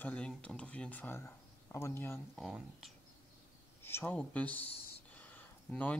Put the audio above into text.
Verlinkt und auf jeden Fall abonnieren und ciao bis 9.